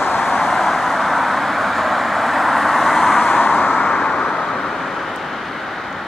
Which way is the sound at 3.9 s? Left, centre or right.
Centre.